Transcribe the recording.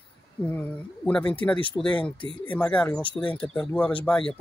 Una ventina di studenti e magari uno studente per 2 ore sbaglia.